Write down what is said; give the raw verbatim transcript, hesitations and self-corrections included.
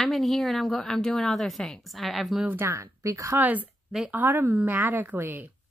I'm in here and I'm going, I'm doing other things. I, I've moved on because they automatically